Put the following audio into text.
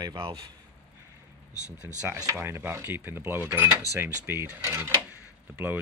Valve. There's something satisfying about keeping the blower going at the same speed. The blower.